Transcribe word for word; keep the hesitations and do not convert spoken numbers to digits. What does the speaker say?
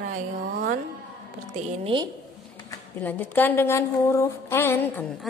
Krayon seperti ini. Dilanjutkan dengan huruf N, N,